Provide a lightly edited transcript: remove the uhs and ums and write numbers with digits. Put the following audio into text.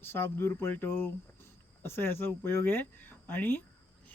साप दूर पळतो, असं याचा उपयोग आहे. आणि.